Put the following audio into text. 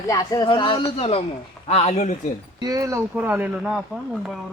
असं. हळूहळू चला मग. हा, आलो आलो, चल. ते लवकर आलेलो ना आपण मुंबईवरून.